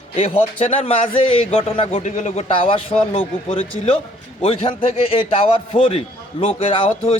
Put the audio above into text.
এই হচ্ছে না মাঝে এই ঘটনা ঘটে গেল। টাওয়ার সহ লোক উপরে ছিল, ওইখান থেকে এই টাওয়ার ফোরই লোকের আহত হয়েছে।